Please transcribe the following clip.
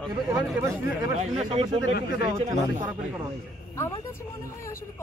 এবার সিনিয়র সদস্যদের ঢুকতে দেওয়া হচ্ছে না, অনেক কড়াকড়ি করা হচ্ছে। আমার কাছে মনে হয় আসলে।